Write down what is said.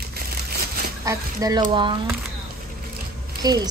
At dalawang case.